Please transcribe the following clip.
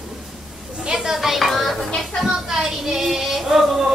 ありがとうございます。お客様お帰りです。